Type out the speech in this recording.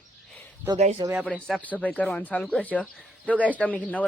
તો ગાઈસ, હવે આપણે સાફ સફાઈ કરવાનું ચાલુ કરશો. તો ગાઈસ, તમે નવ.